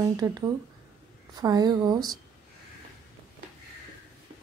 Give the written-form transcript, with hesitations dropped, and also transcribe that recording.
Going to do 5 rows.